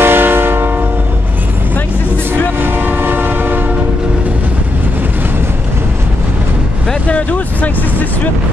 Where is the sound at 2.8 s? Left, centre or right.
Right.